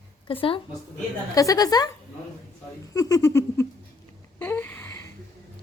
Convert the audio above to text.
कसं कसं कसं?